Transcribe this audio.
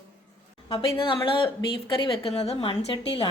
അപ്പോൾ ഇന്ന് നമ്മൾ ബീഫ് കറി വെക്കുന്നത് മൺചട്ടിയിലാണ്.